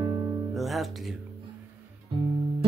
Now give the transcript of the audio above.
Will have to do.